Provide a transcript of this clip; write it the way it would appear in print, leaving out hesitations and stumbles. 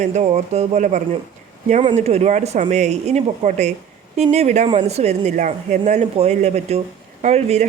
എന്തോ ഓർത്തതുപോലെ പറഞ്ഞു. ഞാൻ വന്നിട്ട് ഒരുപാട് സമയമായി, ഇനി പൊക്കോട്ടെ. നിന്നെ വിടാൻ മനസ്സ് വരുന്നില്ല, എന്നാലും പോയല്ലേ പറ്റൂ. അവൾ.